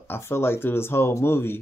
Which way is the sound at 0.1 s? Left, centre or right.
Left.